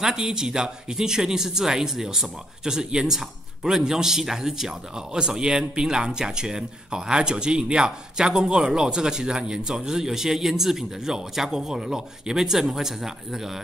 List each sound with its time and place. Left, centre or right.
0.0 s speech: centre